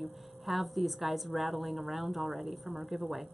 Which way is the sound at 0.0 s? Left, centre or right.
Centre.